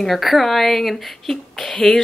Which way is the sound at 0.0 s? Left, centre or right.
Centre.